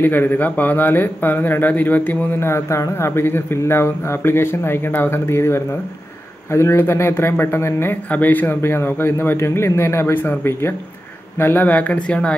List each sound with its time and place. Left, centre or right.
0.0 s a man's voice: left
11.3 s a man's voice: left